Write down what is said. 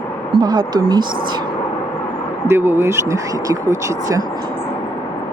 Багато місць дивовижних, які хочеться.